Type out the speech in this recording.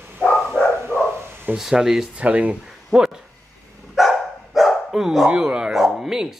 And Sally is telling, what? Oh, you are a minx.